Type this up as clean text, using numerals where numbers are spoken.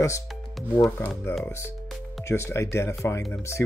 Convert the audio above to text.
Just work on those, just identifying them, see